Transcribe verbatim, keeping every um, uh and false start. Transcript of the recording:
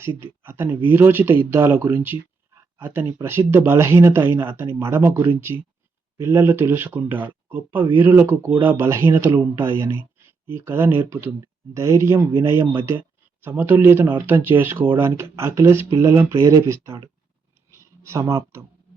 అతని వీరోచిత యుద్ధాల గురించి, అతని ప్రసిద్ధ బలహీనత అయిన అతని మడమ గురించి పిల్లలు తెలుసుకుంటారు. గొప్ప వీరులకు కూడా బలహీనతలు ఉంటాయని ఈ కథ నేర్పుతుంది. ధైర్యం, వినయం మధ్య సమతుల్యతను అర్థం చేసుకోవడానికి అఖిలేష్ పిల్లలను ప్రేరేపిస్తాడు. సమాప్తం.